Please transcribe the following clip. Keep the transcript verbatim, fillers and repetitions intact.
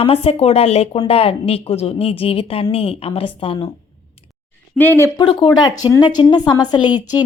సమస్య కూడా లేకుండా నీకు నీ జీవితాన్ని అమరుస్తాను. నేనెప్పుడు కూడా చిన్న చిన్న సమస్యలు ఇచ్చి.